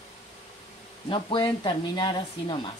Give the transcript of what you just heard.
No pueden terminar así nomás.